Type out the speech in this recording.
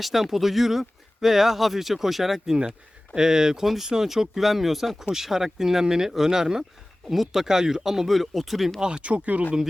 Tempoda yürü veya hafifçe koşarak dinlen. Kondisyona çok güvenmiyorsan koşarak dinlenmeni önermem. Mutlaka yürü ama böyle oturayım, ah çok yoruldum.